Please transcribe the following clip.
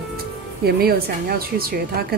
也没有想要去学它。跟。